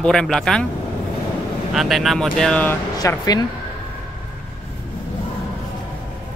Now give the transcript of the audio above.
Lampu rem belakang, antena model shark fin.